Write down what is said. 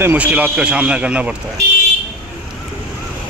मुश्किलात का सामना करना पड़ता है।